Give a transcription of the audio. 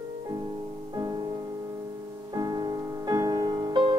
(no speech)